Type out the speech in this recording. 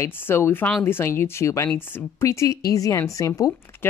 So we found this on YouTube and it's pretty easy and simple.